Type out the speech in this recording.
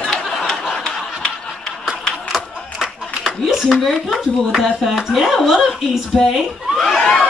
You seem very comfortable with that fact. Yeah, what up, East Bay?